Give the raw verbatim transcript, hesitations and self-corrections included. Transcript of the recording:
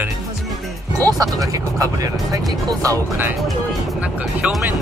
初めて。黄砂とか結構かぶるよね。最近黄砂多くない？多い多い。なんか表面。